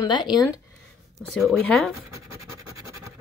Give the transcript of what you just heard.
On that end, let's see what we have.